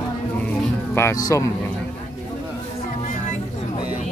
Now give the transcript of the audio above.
ปลาส้ม